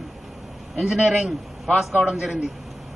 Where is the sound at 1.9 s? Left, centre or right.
Right.